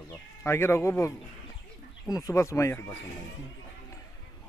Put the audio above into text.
Age rogo bo kunu chubachu maya. Chubachu maya.